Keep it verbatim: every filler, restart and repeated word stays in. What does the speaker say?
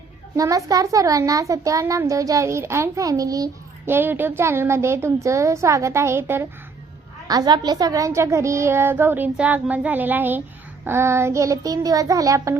नमस्कार सर्वांना, Satyavan Namdev Javir and family या यूट्यूब चॅनलमध्ये तुमचं स्वागत आहे. तर आज आपल्या सगळ्यांच्या घरी अ, गौरींचं आगमन झालेलं आहे. अ, गेले तीन दिवस झाले आपण.